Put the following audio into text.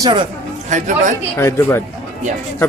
Out of Hyderabad. Hyderabad. Yeah.